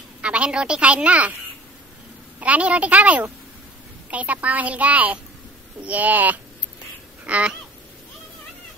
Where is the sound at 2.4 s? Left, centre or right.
Centre.